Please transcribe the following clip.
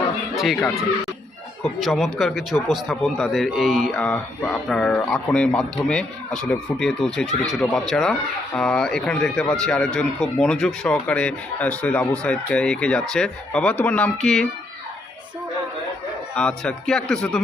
ঠিক আছে। খুব চমৎকার কিছু উপস্থাপন তাদের এই আপনার আঁকনের মাধ্যমে আসলে ফুটিয়ে তুলছে ছোট ছোট বাচ্চারা। এখানে দেখতে পাচ্ছি আরেকজন খুব মনোযোগ সহকারে সৈয়দ আবু সাইদকে এঁকে যাচ্ছে। বাবা, তোমার নাম কি? আচ্ছা, কি আঁকতেছো তুমি?